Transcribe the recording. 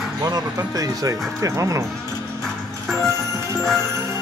Bono restante 16. Hostia, vámonos.